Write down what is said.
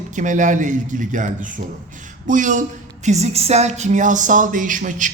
Tepkimelerle ilgili geldi soru. Bu yıl fiziksel kimyasal değişme.